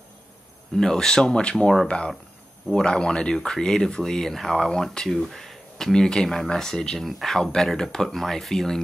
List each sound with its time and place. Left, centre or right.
0.7 s speech: centre